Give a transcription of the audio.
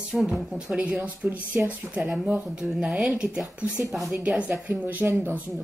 Donc contre les violences policières suite à la mort de Nahel, qui était repoussée par des gaz lacrymogènes dans une